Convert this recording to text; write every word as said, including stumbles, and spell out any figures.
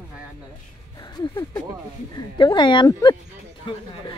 Hai anh rồi đó. Chúng hai anh.